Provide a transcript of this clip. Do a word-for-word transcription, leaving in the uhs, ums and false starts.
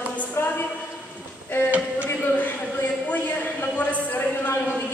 Справі, відповідно до якої на користь регіонального відділу.